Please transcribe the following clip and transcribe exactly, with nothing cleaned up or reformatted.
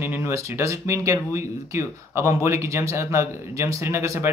In university. Does it mean can we कि अब हम बोले कि जेम्स अनंतनाग, जेम्स श्रीनगर से।